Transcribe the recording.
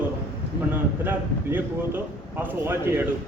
પણ કદાચ લેખ હોય તો પાછો વાંચી હેડું.